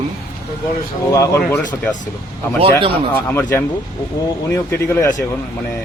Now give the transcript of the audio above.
ও ওর বরের সাথে আসছিল। আমার বর কেমন আছে? আমার জ্যাম্বু, উনিও ক্রিটিক্যালে আছে এখন, মানে।